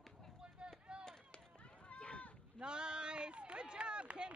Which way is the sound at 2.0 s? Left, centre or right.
Left.